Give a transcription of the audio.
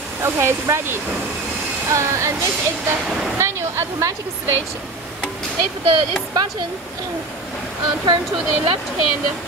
Okay, it's ready. And this is the manual automatic switch. If this button turn to the left hand,